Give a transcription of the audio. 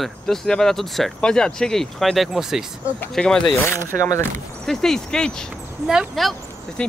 Se Deus quiser vai dar tudo certo. Rapaziada, chega aí, trocar uma ideia com vocês. Opa. Chega mais aí, vamos chegar mais aqui. Vocês têm skate? Não. Não. Vocês têm